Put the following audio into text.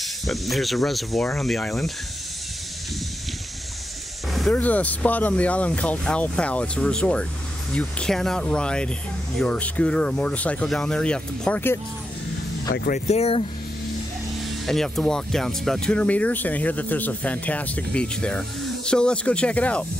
But there's a reservoir on the island. There's a spot on the island called Alpao. It's a resort. You cannot ride your scooter or motorcycle down there. You have to park it, like right there, and you have to walk down. It's about 200 meters, and I hear that there's a fantastic beach there. So let's go check it out.